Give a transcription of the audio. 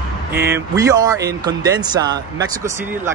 And we are in Condesa, Mexico City, La